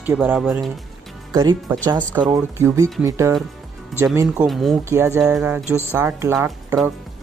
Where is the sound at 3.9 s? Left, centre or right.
Centre.